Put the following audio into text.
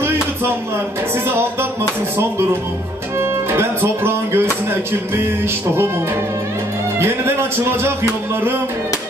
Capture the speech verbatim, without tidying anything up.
Yutanlar sizi aldatmasın son durumum. Ben toprağın göğsüne ekilmiş tohumum. Yeniden açılacak yollarım.